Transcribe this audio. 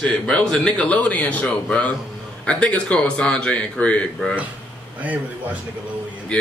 Shit, bro. It was a Nickelodeon show, bro. I think it's called Sanjay and Craig, bro. I ain't really watched Nickelodeon.